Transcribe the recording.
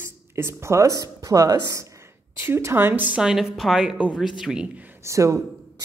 Is plus plus 2 times sine of pi over 3. So